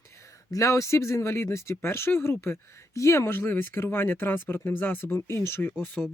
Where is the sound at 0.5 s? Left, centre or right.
Left.